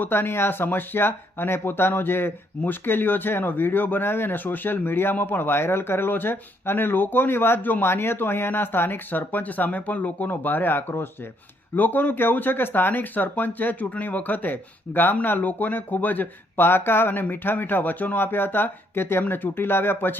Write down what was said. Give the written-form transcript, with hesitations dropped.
પોતાની આ સમસ્યા અને પોતાનો જે મુશ્કેલીઓ છે એનો વિડીયો બનાવી અને સોશિયલ મીડિયામાં પણ વાયરલ કરેલો છે. અને લોકોની વાત જો માનીએ તો અહીંયાના સ્થાનિક સરપંચ સામે પણ લોકોનો ભારે આક્રોશ છે. લોકોનું કહેવું છે કે સ્થાનિક સરપંચે ચૂંટણી વખતે ગામના લોકોને ખૂબ જ પાકા અને મીઠા મીઠા વચનો આપ્યા હતા કે તેમને ચૂંટી લાવ્યા પછી.